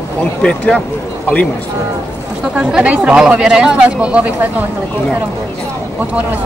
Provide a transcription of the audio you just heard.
On petlja, ali ima instrumente. A što kažete na istragu povjerenstva zbog ovih letova helikopterom? Otvorile su.